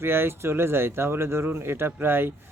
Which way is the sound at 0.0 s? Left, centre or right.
Right.